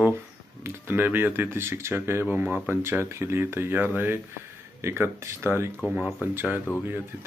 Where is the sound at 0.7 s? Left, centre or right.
Right.